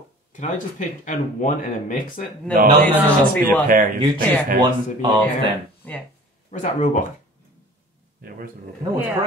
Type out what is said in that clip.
Can I just pick out one and then mix it? No, No, no, no, no. It has to be a pair. You choose one of them. Yeah. Where's that rule book? Yeah, where's the rule book? No, it's